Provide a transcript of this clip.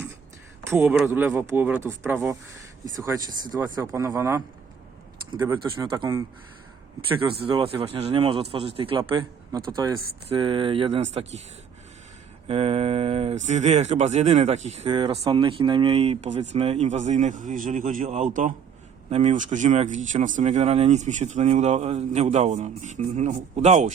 Pół obrotu lewo, pół obrotu w prawo i słuchajcie, sytuacja opanowana. Gdyby ktoś miał taką przykrą sytuację właśnie, że nie może otworzyć tej klapy, no to to jest jeden z takich, chyba z jedyny takich rozsądnych i najmniej, powiedzmy, inwazyjnych, jeżeli chodzi o auto. Najmniej uszkodzimy, jak widzicie, no w sumie generalnie nic mi się tutaj nie udało. No, udało.